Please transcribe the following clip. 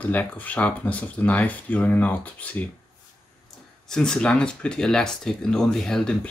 The lack of sharpness of the knife during an autopsy. Since the lung is pretty elastic and only held in